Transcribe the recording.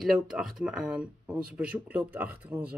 Loopt achter me aan. Onze bezoek loopt achter ons.